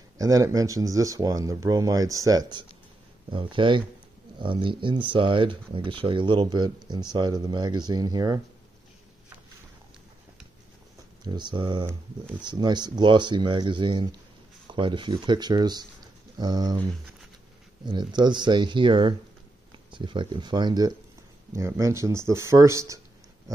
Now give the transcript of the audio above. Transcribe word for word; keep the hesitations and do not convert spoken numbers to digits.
And then it mentions this one, the bromide set. Okay, on the inside, I can show you a little bit inside of the magazine here. There's a, it's a nice glossy magazine, quite a few pictures. Um, and it does say here, see if I can find it. You know, it mentions the first